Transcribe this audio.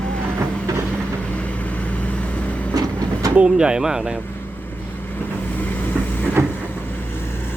บูมใหญ่มากนะครับ